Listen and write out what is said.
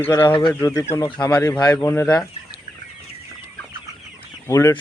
করা হবে। যদি কোনো খামারি ভাই বোনেরা পুলেট।